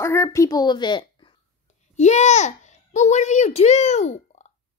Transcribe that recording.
Or hurt people with it. Yeah, but what if you do?